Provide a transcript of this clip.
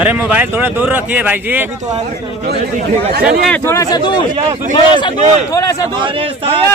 अरे मोबाइल थोड़ा दूर रखिए भाई जी। चलिए थोड़ा सा दूर, थोड़ा सा दूर, थोड़ा सा दूर।